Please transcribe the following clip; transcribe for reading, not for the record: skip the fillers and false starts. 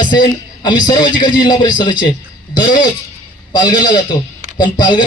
असेल, आम्ही सर्व जिकडचे जिल्हा परिषद सदस्य दररोज पालघरला जातो, पण पालघर.